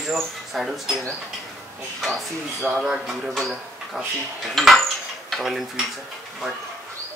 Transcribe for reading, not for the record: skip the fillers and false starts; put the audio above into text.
जो saddle stay है वो काफ़ी ज़्यादा ड्यूरेबल है, काफ़ी हैवी है रॉयल एनफील्ड से, बट।